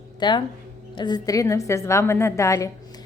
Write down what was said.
Та зустрінемося з вами надалі.